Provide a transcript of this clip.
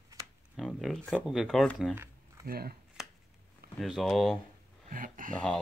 Oh, there's a couple good cards in there. Yeah. Here's all the